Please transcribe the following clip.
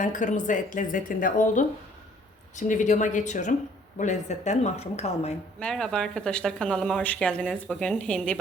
Kırmızı et lezzetinde oldu. Şimdi videoma geçiyorum. Bu lezzetten mahrum kalmayın. Merhaba arkadaşlar, kanalıma hoş geldiniz. Bugün hindi.